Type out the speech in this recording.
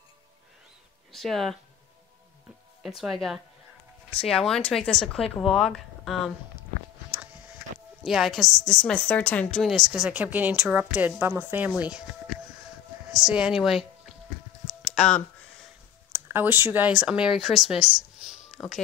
So yeah, that's what I got. So yeah, I wanted to make this a quick vlog. Yeah, because this is my third time doing this because I kept getting interrupted by my family. So yeah, anyway, I wish you guys a Merry Christmas. Okay.